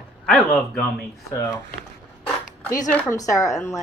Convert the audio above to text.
I love gummy, so. These are from Sarah and